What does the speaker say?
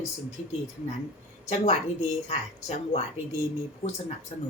สิ่งที่ดีทั้งนั้น จังหวะดีๆค่ะ จังหวะดีๆ มีผู้สนับสนุน